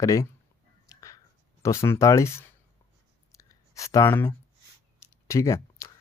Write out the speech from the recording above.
करें तो 47 97, ठीक है।